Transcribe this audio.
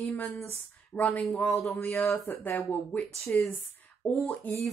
Demons running wild on the earth, that there were witches, all evil.